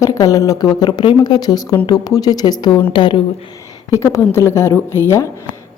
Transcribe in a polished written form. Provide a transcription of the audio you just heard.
ఒకరి కళ్ళల్లోకి ఒకరు ప్రేమగా చూసుకుంటూ పూజ చేస్తూ ఉంటారు. ఇక పంతులు గారు, అయ్యా,